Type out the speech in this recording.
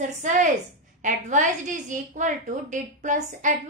Exercise. Advised is equal to did plus advised.